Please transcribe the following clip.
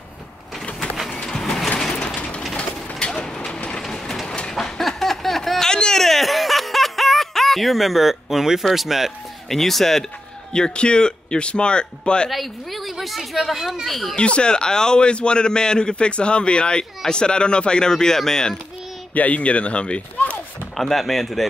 I did it! You remember when we first met and you said, you're cute, you're smart, but... But I really wish you drove a Humvee. You said, I always wanted a man who could fix a Humvee, and I said, I don't know if I can ever be that man. Humvee. Yeah, you can get in the Humvee. Yes. I'm that man today.